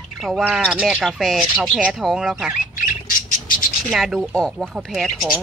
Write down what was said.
เพราะว่าแม่กาแฟเขาแพ้ท้องแล้วค่ะ พี่นาดูออกว่าเขาแพ้ท้อง